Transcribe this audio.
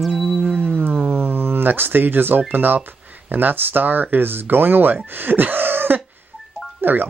Next stage is opened up, and that star is going away. There we go.